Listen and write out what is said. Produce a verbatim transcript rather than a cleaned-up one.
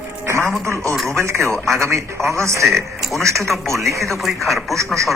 মাহমুদুল ও রুবেলকেও আগামী অগাস্টে অনুষ্ঠিতব্য লিখিত পরীক্ষার প্রশ্ন।